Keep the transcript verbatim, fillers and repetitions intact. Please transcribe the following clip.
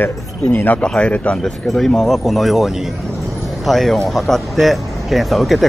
好きに中入れたんですけど、今はこのように体温を測って検査を受けて。